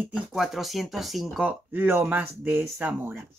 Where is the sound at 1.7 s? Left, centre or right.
Right.